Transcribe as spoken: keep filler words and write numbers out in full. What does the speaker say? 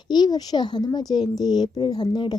ಈ ವರ್ಷ ಹನುಮ ಜಯಂತಿ ಏಪ್ರಿಲ್ ಹನ್ನೆರಡಕ್ಕೆ.